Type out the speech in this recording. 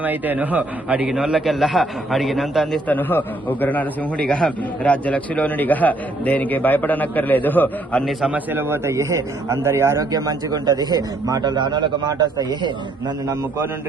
అయితేను అడిగిన వాళ్ళకెల్లా అడిగినంత అందిస్తాను. ఉగ్ర నరసింహుడిగా, రాజ్యలక్ష్మిలోనుడిగా దేనికి భయపడనక్కర్లేదు. అన్ని సమస్యలు పోతాయి, అందరి ఆరోగ్యం మంచిగా ఉంటది, మాటలు రానోళ్ళకు మాట వస్తాయి. నన్ను నమ్ముకోనుండి.